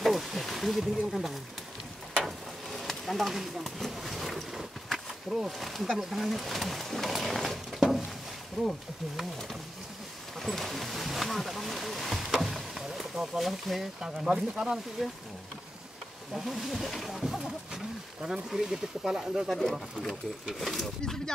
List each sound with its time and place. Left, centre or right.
0.0 s snake: centre
2.2 s a sound: centre
5.7 s speech: centre
8.6 s speech: centre
10.4 s a sound: centre
13.1 s a sound: centre
13.4 s speech: centre
14.1 s speech: centre
15.0 s speech: centre
16.3 s speech: centre
19.7 s speech: centre